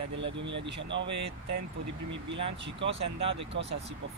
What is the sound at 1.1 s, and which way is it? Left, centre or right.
Speech, right.